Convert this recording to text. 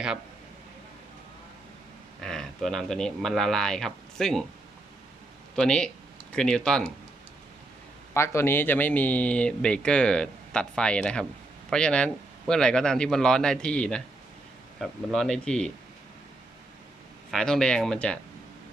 ครับ ตัวนำตัวนี้มันละลายครับ ซึ่ง ตัวนี้คือ neutral ปลั๊กตัวนี้จะไม่มีเบรกเกอร์ตัดไฟนะครับ เพราะฉะนั้นเมื่อไหร่ก็ตามที่มันร้อนได้ที่นะครับ มันร้อนได้ที่ สายทองแดงมันจะ